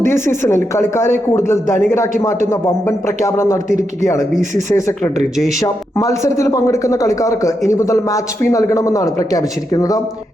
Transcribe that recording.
പുതിയ സീസണിൽ കളിക്കാരെ കൂടുതൽ ധനികരാക്കി മാറ്റുന്ന വമ്പൻ പ്രഖ്യാപനം നടത്തിയിരിക്കുകയാണ് BCCI secretary Jay Shah. മത്സരത്തിൽ പങ്കെടുക്കുന്ന കളിക്കാർക്ക് ഇനി മുതൽ മാച്ച് ഫീ നൽകണമെന്നാണ് പ്രഖ്യാപിച്ചിരിക്കുന്നത്.